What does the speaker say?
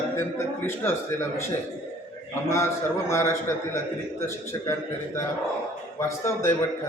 अत्यंत क्लिष्ट असलेला विषय आम्हा सर्व महाराष्ट्रातील अतिरिक्त शिक्षकांकरिता वास्तव दैवत.